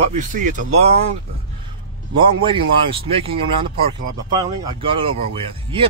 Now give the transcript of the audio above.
What we see, it's a long, long waiting line snaking around the parking lot, but finally I got it over with.